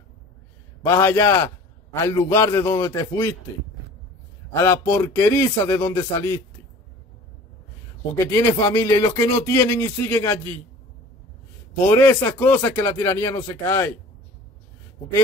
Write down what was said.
Vas allá al lugar de donde te fuiste, a la porqueriza de donde saliste. Porque tienes familia y los que no tienen y siguen allí. Por esas cosas que la tiranía no se cae. Porque